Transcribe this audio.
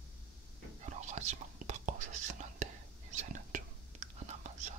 여러 가지 막 바꿔서 쓰는데 이제는 좀 하나만 써야.